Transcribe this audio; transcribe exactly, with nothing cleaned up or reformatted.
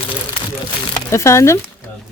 Efendim?